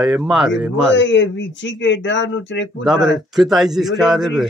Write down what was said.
E mare, e mare. Bă, e vițică, e de anul trecut. Da, bre, cât ai zis că are, bre?